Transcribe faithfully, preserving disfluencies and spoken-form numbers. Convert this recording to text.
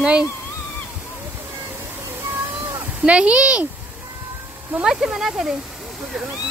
नहीं नहीं, मम्मा से मना करें।